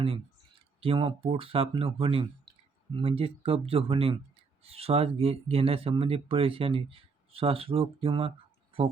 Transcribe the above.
किंवा पोट साफ न होणे म्हणजेच कब्ज होणे, श्वास घेण्यासंबंधी परेशानी, श्वासरोग किंवा.